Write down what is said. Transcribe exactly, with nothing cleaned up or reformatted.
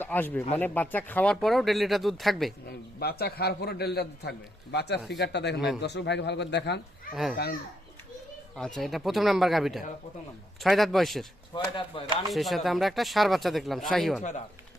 আসবে, মানে বাচ্চা খাওয়ার পরেও দেড় লিটার দুধ থাকবে। বাচ্চা খাওয়ার পরে দেড় লিটার দুধ থাকবে। বাচ্চার ফিগারটা দেখেন ভাই, দর্শক ভাইকে ভালো করে দেখান। হ্যাঁ। কারণ আচ্ছা, এটা প্রথম নাম্বার গাভীটা। এটা প্রথম নাম্বার। ছয় দাঁত বয়সের। ছয় দাঁত ভাই, রানিং। সেই সাথে আমরা একটা ষাঁড় বাচ্চা দেখলাম, শাহিওয়াল। ছয় দাঁত।